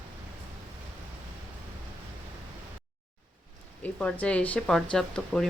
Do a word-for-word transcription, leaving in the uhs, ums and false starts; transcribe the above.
এই পর্যায়ে এসে পর্যাপ্ত পরিমাণ।